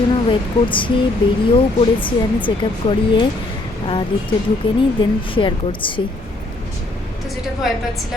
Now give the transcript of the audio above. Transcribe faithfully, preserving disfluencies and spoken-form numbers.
জন্য ওয়েট করছি, বেরিয়েও পড়েছি আমি চেক আপ করিয়ে। লিফটে ঢুকে নিই, দেন শেয়ার করছি। তো যেটা ভয় পাচ্ছিলাম।